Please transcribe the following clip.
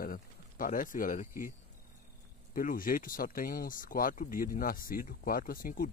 Parece, galera, que pelo jeito só tem uns 4 dias de nascido, 4 a 5